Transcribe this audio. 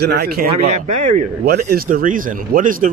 I can't go? We have barriers. What is the reason? What is the